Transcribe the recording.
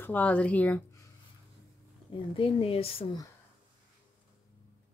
Closet here. And then there's some.